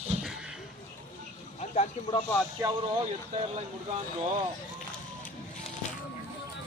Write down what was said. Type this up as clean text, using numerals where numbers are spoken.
ಅಂತ ಅಂತೀನಿ ಬಿಡಪ್ಪ. ಅದಕ್ಕೆ ಅವರು ಎತ್ತಾ ಇರಲ್ಲ ಹಿಂಗ್ ಹುಡ್ಗ ಅಂದ್ರು.